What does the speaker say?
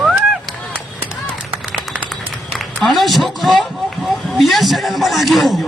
આનો છોકરો બીએસએનએલ માં લાગ્યો.